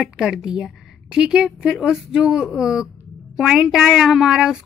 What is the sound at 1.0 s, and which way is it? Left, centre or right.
A woman's voice, centre.